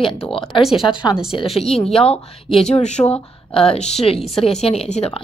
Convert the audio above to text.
多，而且它上头写的是应邀，也就是说，是以色列先联系的王。